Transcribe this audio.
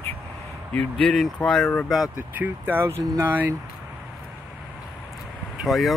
You did inquire about the 2009 Toyota.